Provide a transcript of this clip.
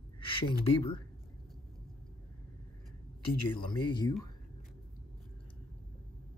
Shane Bieber, DJ LeMahieu.